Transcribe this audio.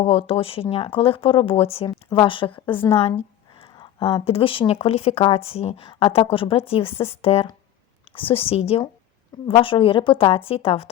Оточення, колег по роботі, ваших знань, підвищення кваліфікації, а також братів, сестер, сусідів, вашої репутації та